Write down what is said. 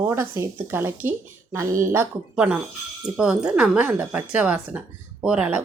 சேர்த்து கலக்கி நல்லா குக் பண்ணணும். இப்போ வந்து நம்ம அந்த பச்சை வாசனை ஓரளவு.